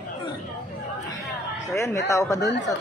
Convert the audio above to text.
So ayan, may tao pa dun sa